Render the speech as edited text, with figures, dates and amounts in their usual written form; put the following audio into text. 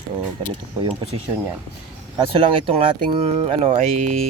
So ganito po yung posisyon niyan. Kaso lang itong ating ano ay